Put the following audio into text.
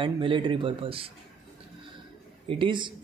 And military purpose. It is.